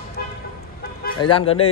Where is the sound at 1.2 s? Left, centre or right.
Centre.